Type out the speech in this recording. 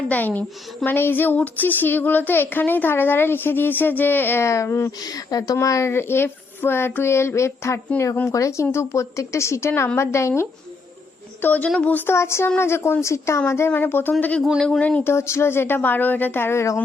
দেয়নি। মানে এই যে উঠছি সিঁড়িগুলোতে, এখানেই ধারে ধারে লিখে দিয়েছে যে তোমার F12, F13 এরকম করে, কিন্তু প্রত্যেকটা সিটে নাম্বার দেয়নি। তো ওই জন্য বুঝতে পারছিলাম না যে কোন সিটটা আমাদের, মানে প্রথম থেকে গুনে গুনে নিতে হচ্ছিলো যে এটা 12, এটা 13 এরকম।